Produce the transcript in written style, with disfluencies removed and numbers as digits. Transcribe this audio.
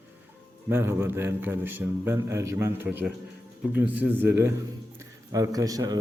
Merhaba değerli kardeşlerim, ben Ercüment Hoca. Bugün sizlere arkadaşlar